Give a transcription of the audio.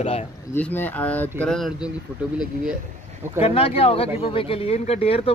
जिसमें करण अर्जुन की फोटो भी लगी हुई है। करना क्या होगा गिव अवे के लिए? इनका डेयर तो।